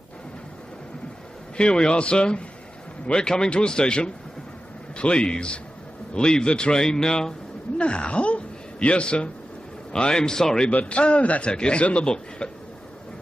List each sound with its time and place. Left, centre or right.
1.6 s speech: left
6.8 s a man's voice: centre
7.8 s a man's voice: left
10.7 s a man's voice: left
12.4 s a sound: left